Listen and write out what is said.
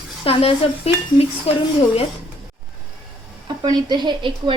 तांदळाचं पीठ मिक्स करून घेऊयात. आपण इथे हे एक वाटी.